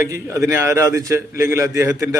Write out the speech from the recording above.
അതിനെ ആരാധിച്ച് അല്ലെങ്കിൽ അദ്ദേഹത്തിന്റെ